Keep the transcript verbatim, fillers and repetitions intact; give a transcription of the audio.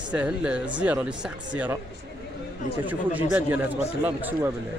تستاهل الزيارة، اللي تستحق الزيارة، اللي كتشوفوا الجبال ديالها تبارك الله مكسوه.